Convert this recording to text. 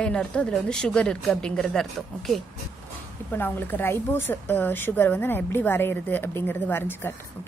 என்ன அர்த்தம்? அதில் வந்து சுகர் இருக்குது அப்படிங்கிறது அர்த்தம். ஓகே, இப்போ நான் உங்களுக்கு ரைபோஸ் சுகர் வந்து நான் எப்படி வரைகிறது அப்படிங்கிறது வரைஞ்சி காட்டுறேன். ஓகே.